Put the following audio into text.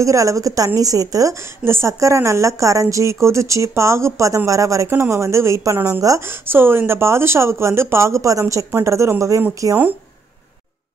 அளவுக்கு தண்ணி சேர்த்து இந்த சர்க்கரை நல்லா கரைஞ்சி கொதிச்சு பாகுப்பதம் வர வரைக்கும் நம்ம வந்து வெயிட் பண்ணணுங்க. ஸோ இந்த பாதுஷாவுக்கு வந்து பாகுப்பதம் செக் பண்ணுறது ரொம்பவே முக்கியம்.